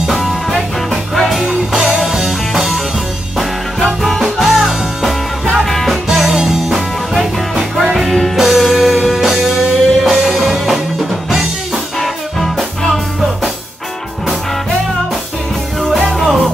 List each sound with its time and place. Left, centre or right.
0.1 s music: centre
1.4 s music: centre
6.0 s music: centre
11.2 s drum kit: centre
12.9 s music: centre
15.9 s music: centre